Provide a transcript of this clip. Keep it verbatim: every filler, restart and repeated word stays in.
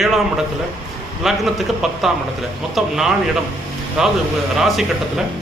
ஏழாம் இடத்துல, லக்னத்துக்கு பத்தாம் இடத்துல, மொத்தம் நாலு இடம். அதாவது உங்கள் ராசி கட்டத்தில்.